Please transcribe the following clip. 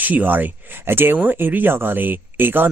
ရှိပါတယ်။အကျယ်ဝန်း area ကလည်းဧက